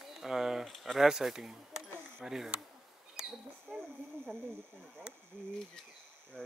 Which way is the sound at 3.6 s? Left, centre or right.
Centre.